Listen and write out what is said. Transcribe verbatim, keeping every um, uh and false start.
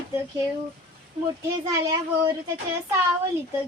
खेळू, मोठे झाल्यावर त्याच्या सावलीत.